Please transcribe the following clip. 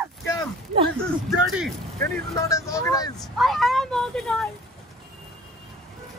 Scam! This is dirty! And he's not as organized. I am organized.